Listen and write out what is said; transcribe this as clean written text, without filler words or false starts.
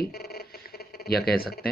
या कह सकते हैं।